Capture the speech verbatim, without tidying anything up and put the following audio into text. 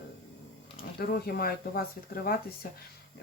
Дороги мають до вас відкриватися.